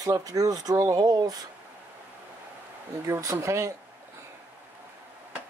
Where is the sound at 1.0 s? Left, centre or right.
Right.